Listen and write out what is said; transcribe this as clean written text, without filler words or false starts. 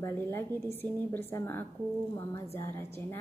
Kembali lagi di sini bersama aku, Mama Zahra Channel.